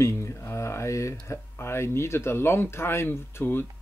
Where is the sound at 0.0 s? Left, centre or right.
Left.